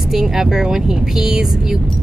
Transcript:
Thing ever. When he pees, you